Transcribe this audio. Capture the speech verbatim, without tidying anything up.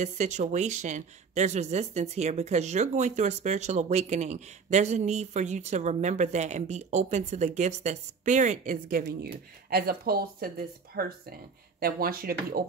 This situation, there's resistance here because you're going through a spiritual awakening. There's a need for you to remember that and be open to the gifts that spirit is giving you, as opposed to this person that wants you to be open.